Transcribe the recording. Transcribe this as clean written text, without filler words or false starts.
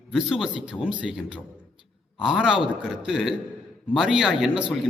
விசுவசிக்கவும் செய்கின்றோம். ஆறாவது கருத்து, மரியா என்ன சொல்கின்றார்?